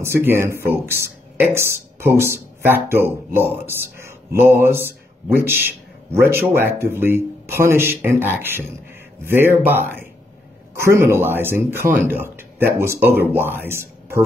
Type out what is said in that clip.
Once again, folks, ex post facto laws. Laws which retroactively punish an action, thereby criminalizing conduct that was otherwise.